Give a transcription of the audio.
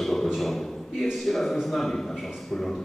Pociągu. I jedźcie razem z nami w naszą wspólną.